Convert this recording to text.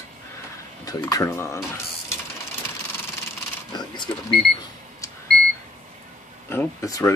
Until you turn it on. I think it's gonna be. Oh, it's ready.